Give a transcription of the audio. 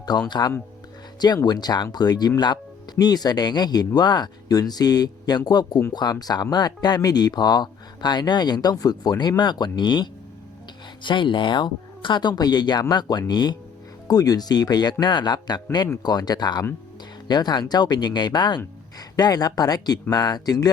ทองคำ เจี้ยงเหวินฉางเผยยิ้มลับ นี่แสดงให้เห็นว่าหยุนซียังควบคุมความสามารถได้ไม่ดีพอ ภายหน้ายังต้องฝึกฝนให้มากกว่านี้ ใช่แล้วข้าต้องพยายามมากกว่านี้ กู้หยุนซีพยักหน้ารับหนักแน่นก่อนจะถาม แล้วทางเจ้าเป็นยังไงบ้าง ได้รับภารกิจมาจึงเลื่อน